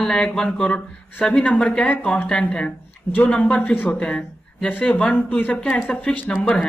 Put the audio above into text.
लाख, 1 करोड़, सभी नंबर क्या है, कांस्टेंट है, जो नंबर फिक्स होते हैं। जैसे 1 2 ये सब क्या है, सब फिक्स नंबर हैं।